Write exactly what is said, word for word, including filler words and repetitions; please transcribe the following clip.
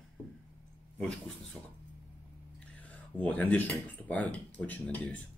Очень вкусный сок. Вот, я надеюсь, что они поступают. Очень надеюсь.